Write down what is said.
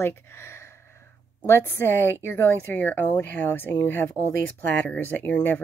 Like, let's say you're going through your own house and you have all these platters that you're never